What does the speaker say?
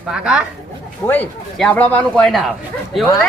કાકા. બોલ. કે આપણા બાનું કોઈ ના આવે. એવું છે?